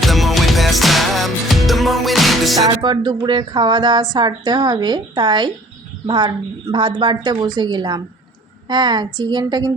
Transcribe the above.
The more we pass time, the more we need to set. তারপর দুপুরের খাওয়া দাওয়া সারতে হবে, তাই ভাত বাড়তে বসে গেলাম। হ্যাঁ, চিকেনটা কিন্তু।